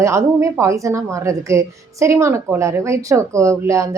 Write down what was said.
அதுவுமே பாய்சனாக மாறுறதுக்கு, செரிமான கோளாறு, வயிற்று உள்ள அந்த.